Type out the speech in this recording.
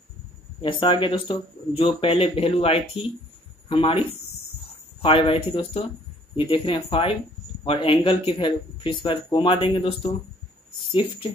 ऐसा आ गया दोस्तों। जो पहले वैल्यू आई थी हमारी 5 आई थी दोस्तों, ये देख रहे हैं 5, और एंगल की वैल्यू, फिर इसके बाद कोमा देंगे दोस्तों, शिफ्ट।